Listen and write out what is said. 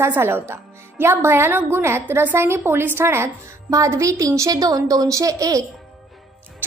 झाला होता. या भयानक गुन्ह्यात रसायनी पोलीस ठाण्यात भादवी 302, 201.